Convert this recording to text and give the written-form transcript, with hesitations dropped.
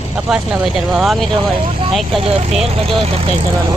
કપાસના બજાર ભાવ. આ મિત્રો, લાઈક કરજો, શેર કરજો, સબસ્ક્રાઈબ કરવાનું.